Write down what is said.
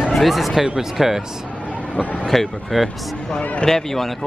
So this is Cobra's Curse, or Cobra Curse, whatever you want to call